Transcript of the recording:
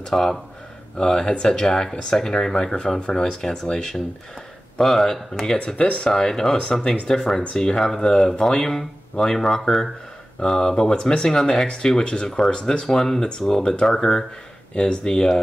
Top, headset jack, a secondary microphone for noise cancellation. But when you get to this side, oh, something's different. So you have the volume rocker, but what's missing on the X2, which is of course this one that's a little bit darker, is the